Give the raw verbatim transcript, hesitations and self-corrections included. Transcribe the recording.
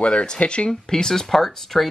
Whether it's hitching, pieces, parts, trade.